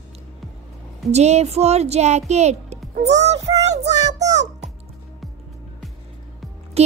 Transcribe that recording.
J for jacket. J for jacket.